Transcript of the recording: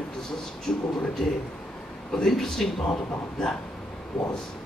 This took over a day. But the interesting part about that was